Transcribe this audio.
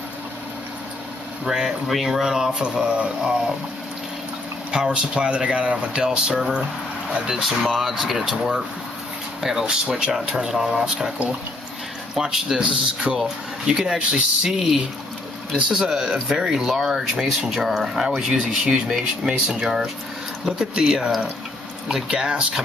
Being run off of a power supply that I got out of a Dell server. I did some mods to get it to work. I got a little switch on, it turns it on and off. It's kind of cool. Watch this. This is cool. You can actually see, this is a very large mason jar. I always use these huge mason jars. Look at the gas coming.